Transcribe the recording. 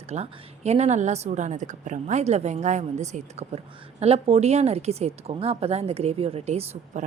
சேர்த்துக்கலாம். எண்ணெய் நல்லா சூடானதுக்கப்புறமா இதில் வெங்காயம் வந்து சேர்த்துக்க போகிறோம். நல்லா பொடியாக நறுக்கி சேர்த்துக்கோங்க. அப்போ தான் இந்த கிரேவியோட டேஸ்ட் சூப்பராக.